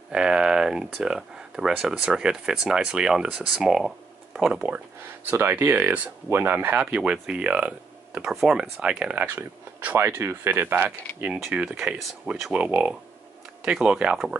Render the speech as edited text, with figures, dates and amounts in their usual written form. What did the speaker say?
And the rest of the circuit fits nicely on this small protoboard. So the idea is, when I'm happy with the performance, I can actually try to fit it back into the case, which we will take a look afterwards.